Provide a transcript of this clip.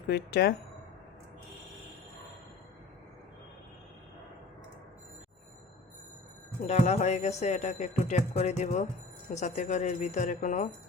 লিকুইডটা ডালা হয়ে গেছে, এটাকে একটু ট্যাপ করে দিব যাতে করে এর ভিতরে কোনো